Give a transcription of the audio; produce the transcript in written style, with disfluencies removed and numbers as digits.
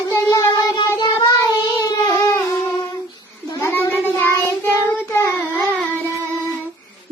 चढलं वर्गाच्या बाहेर, धडाधड जायचं उतर.